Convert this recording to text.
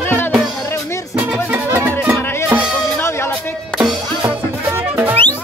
Manera de reunir $50 para ir con mi novia a la pizza.